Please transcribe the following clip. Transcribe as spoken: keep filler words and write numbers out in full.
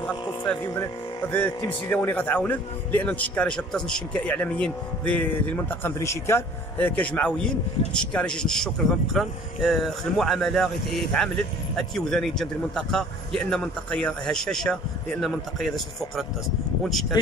القفاف التمسيدة وني غتعاونك، لأن نتشكارش التص نشين كاعلاميين في المنطقة بني شيكار كجمعويين تشكارش الشكر مقرن المعاملة يتعاملت اتيوذاني جند المنطقة، لأن منطقة هشاشة، لأن منطقة ذات الفقراء التص ونتشكر.